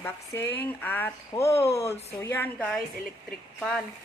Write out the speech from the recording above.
Unboxing at haul. So yan guys, electric fan.